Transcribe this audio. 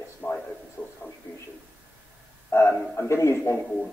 My open source contributions. I'm going to use one called